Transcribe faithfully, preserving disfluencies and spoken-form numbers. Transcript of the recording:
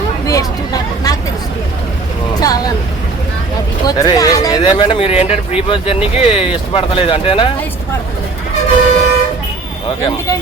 Waste నాకు నాకు తెలుసు చాలా. అది వచ్చి సరే, ఏ- ఏదేమైనా మీరు ఏంటంటే ఫ్రీ బస్ జర్నీకి ఇష్టపడతలేదు అంతేనా? ఇష్టపడుతుంది. ఓకే అమ్మ. ఎందుకంటే.